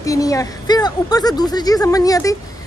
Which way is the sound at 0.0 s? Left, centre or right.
Centre.